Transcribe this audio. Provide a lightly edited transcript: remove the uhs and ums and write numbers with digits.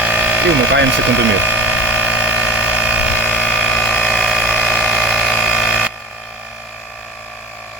І вмикаємо секундомір.